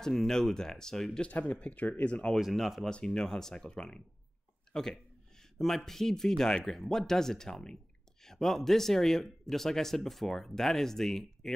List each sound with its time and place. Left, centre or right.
0.0 s speech: centre
1.5 s speech: left
2.3 s speech: centre
2.9 s speech: centre
4.7 s a sound: centre
5.9 s speech: centre